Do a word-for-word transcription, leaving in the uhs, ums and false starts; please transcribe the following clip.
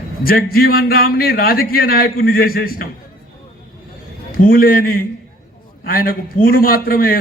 జగ్జీవన్ రామ్ని రాజకీయ నాయకుడిని చేసేసినాం. పూలేని ఆయనకు పూలు మాత్రమే.